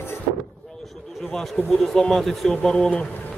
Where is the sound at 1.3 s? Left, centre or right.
Centre.